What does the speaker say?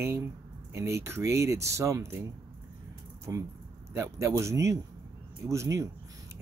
Came and they created something from that was new. It was new.